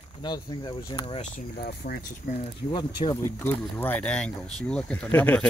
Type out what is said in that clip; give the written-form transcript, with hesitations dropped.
Another thing that was interesting about Francis Marion, he wasn't terribly good with right angles. You look at the number of